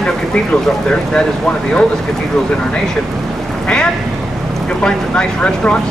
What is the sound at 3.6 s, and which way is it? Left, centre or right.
Quack, centre.